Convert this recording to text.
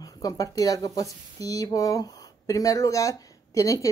Compartir algo positivo. En primer lugar, tienen que